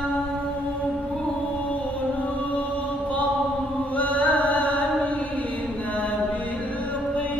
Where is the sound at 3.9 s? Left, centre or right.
Left.